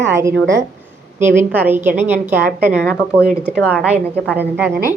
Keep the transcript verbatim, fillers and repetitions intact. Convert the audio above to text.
ആര്യനോട് നെവിൻ പറയുകയാണ്, ഞാൻ ക്യാപ്റ്റനാണ്, അപ്പോൾ പോയി എടുത്തിട്ട് വാടാ എന്നൊക്കെ പറയുന്നുണ്ട്. അങ്ങനെ.